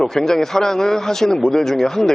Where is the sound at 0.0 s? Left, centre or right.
Centre.